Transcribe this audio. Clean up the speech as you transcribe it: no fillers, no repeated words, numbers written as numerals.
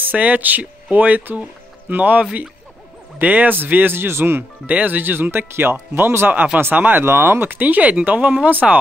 7, 8, 9, 10 vezes de zoom. 10 vezes de zoom tá aqui, ó. Vamos avançar mais? Vamos, que tem jeito. Então vamos avançar, ó.